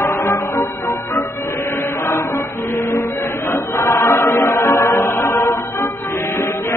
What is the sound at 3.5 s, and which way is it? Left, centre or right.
Chant, left.